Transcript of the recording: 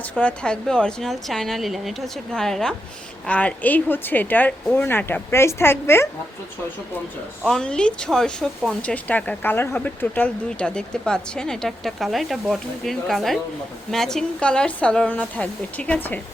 করা থাকবে, original China linen. এটা হচ্ছে ঘাড়া, আর এই হচ্ছে এটার ওড়নাটা। প্রাইস থাকবে মাত্র 650। অনলি 650 টাকা। কালার হবে টোটাল দুইটা, দেখতে পাচ্ছেন। এটা একটা কালার, এটা bottle green colour, matching colour salwar থাকবে, ঠিক আছে।